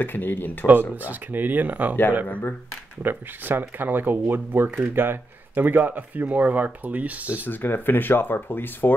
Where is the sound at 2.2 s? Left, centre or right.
Left.